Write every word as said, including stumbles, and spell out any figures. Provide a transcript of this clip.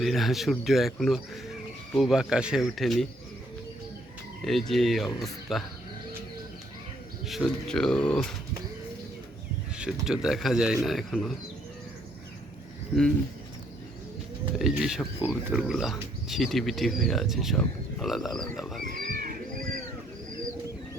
না, সূর্য এখনো পূব আকাশে ওঠেনি। এই যে অবস্থা, সূর্য সূর্য দেখা যায় না এখনো। হুম, এই যে সব কবুতরগুলা ছিটিবিটি হয়ে আছে সব আলাদা আলাদাভাবে।